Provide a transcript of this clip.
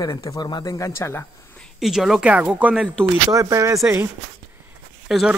Diferentes formas de engancharla. Y yo lo que hago con el tubito de PVC, eso.